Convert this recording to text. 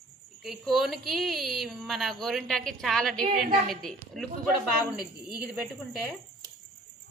ఈ కోనుకి మన గోరింటాకి చాలా డిఫరెంట్ ఉండిద్ది, లుక్ కూడా బాగుండిద్ది. ఇది పెట్టుకుంటే.